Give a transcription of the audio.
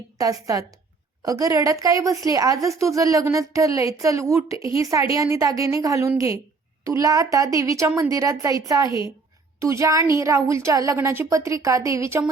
असतात. अगं, रडत काय बसले? आजच तुझं लग्न ठरलंय. चल उठ, ही साडी आणि दागिने घालून घे. तुला आता देवीच्या मंदिरात जायचं आहे. तुझ्या आणि राहुलच्या लग्नाची पत्रिका देवीच्या.